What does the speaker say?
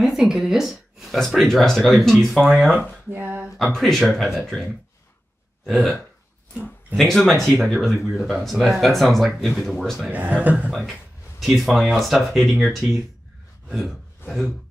I think it is. That's pretty drastic. All your teeth falling out? Yeah. I'm pretty sure I've had that dream. Ugh. Things with my teeth I get really weird about. So that sounds like it'd be the worst nightmare ever. Like teeth falling out, stuff hitting your teeth. Ooh. Ooh.